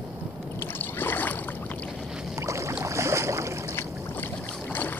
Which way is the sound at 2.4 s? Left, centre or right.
Right.